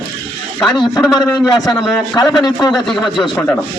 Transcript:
కానీ ఇప్పుడు మనం ఏం చేస్తున్నాము, కలపను ఎక్కువగా దిగుమతి చేసుకుంటున్నాం.